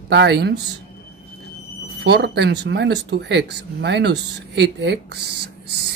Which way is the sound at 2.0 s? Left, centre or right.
Right.